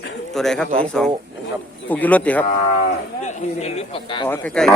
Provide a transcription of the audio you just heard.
ตัวใดครับตัวที่สอง ครับ ปลูกอยู่รถดิครับ อ๋อใกล้ๆ